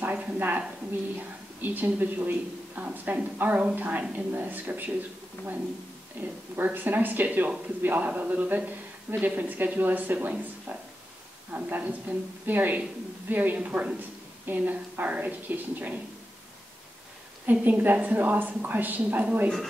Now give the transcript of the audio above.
Aside from that, we each individually spend our own time in the scriptures when it works in our schedule, because we all have a little bit of a different schedule as siblings. But that has been very, very important in our education journey. I think that's an awesome question, by the way.